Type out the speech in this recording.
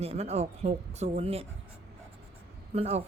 เนี่ยมันออก 60 เนี่ย มันออก